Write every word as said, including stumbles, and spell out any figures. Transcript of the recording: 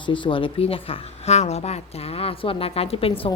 สวยๆเลยพี่นะคะห้าร้อยบาทจ้า ส่วนรายการที่เป็นทรง